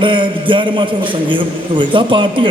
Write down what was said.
വിദ്യാരമാഷാണ് സംഗീതം നിർവഹിച്ചത്. ആ പാട്ട്.